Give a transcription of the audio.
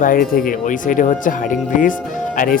বাইরে থেকে। ওই সাইডে হচ্ছে হার্ডিঞ্জ ব্রিজ, আর এই